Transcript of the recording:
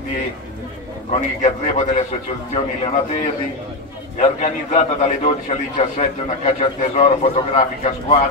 Con il gazebo delle associazioni leonatesi è organizzata dalle 12 alle 17 una caccia al tesoro fotografica a squadra.